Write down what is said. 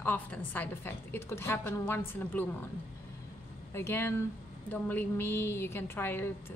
Often side effect. It could happen once in a blue moon. Again, don't believe me, you can try it.